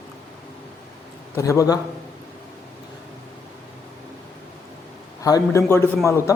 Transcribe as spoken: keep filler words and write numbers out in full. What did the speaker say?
तर हे बघा, हा मीडियम क्वालिटीचा माल होता.